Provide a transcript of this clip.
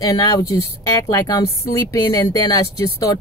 And I would just act like I'm sleeping, and then I just start.